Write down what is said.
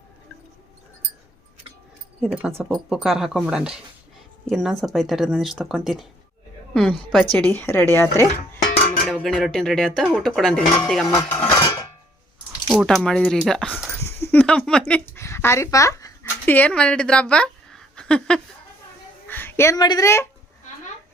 ಇದಕ್ಕೆ ಒಂದು ಸ್ವಲ್ಪ ಉಪ್ಪು ಖಾರ ಹಾಕೊಂಬಿಡನ್ರಿ. ಇನ್ನೊಂದು ಸ್ವಲ್ಪ ಐತೆ, ಒಂದಿಷ್ಟು ತಕ್ಕೊಂತೀನಿ. ಪಚಡಿ ರೆಡಿ ಆತ್ರಿ. ನಮ್ಮ ಕಡೆ ಒಗ್ಗರಣೆ ರೊಟ್ಟಿನ ರೆಡಿ ಆತ. ಊಟ ಕೊಡನ್ರಿ ಮುದ್ದಿಗೆ ಅಮ್ಮ. ಊಟ ಮಾಡಿದ್ರಿ ಈಗ ನಮ್ಮ ಮನೆ. ಆರಿಫಾ, ಏನು ಮಾಡಿದ್ರ ಹಬ್ಬ? ಏನು ಮಾಡಿದ್ರಿ?